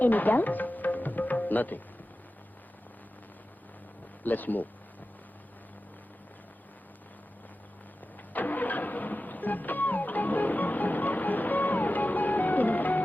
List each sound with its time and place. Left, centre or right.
0.0 s music: left
4.2 s speech: left
8.3 s vehicle: left